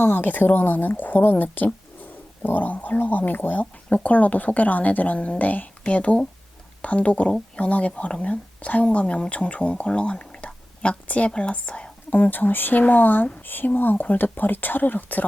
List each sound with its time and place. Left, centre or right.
0.0 s speech: left
3.6 s speech: left
12.1 s speech: left